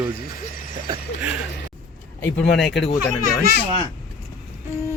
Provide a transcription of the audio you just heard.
ఇప్పుడు మనం ఎక్కడికి పోతానండి?